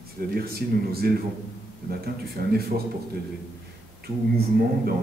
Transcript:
C'est-à-dire si nous nous élevons. Le matin, tu fais un effort pour t'élever. Tout mouvement dans